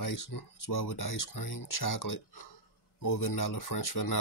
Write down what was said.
Icing as well with the ice cream, chocolate, more vanilla, French vanilla.